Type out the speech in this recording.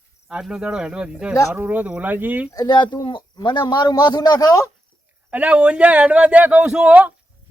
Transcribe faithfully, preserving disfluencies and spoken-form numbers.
આજનો દાડો હેડવા દીધો સારું રોજ ઓલાજી. એટલે આ તું મને મારું માથું ના ખાઓ. એટલે ઓલિયા હેડવા દે કહું છું હો.